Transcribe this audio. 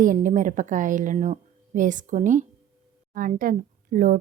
ఎండుమిరపకాయలను వేసుకుని మంటను లో.